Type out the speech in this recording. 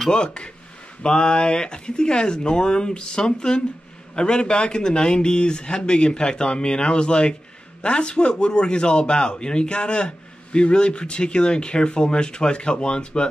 Book by, I think the guy is Norm something. I read it back in the 90s, had a big impact on me, and I was like, that's what woodworking is all about. You know, you gotta be really particular and careful, measure twice, cut once. But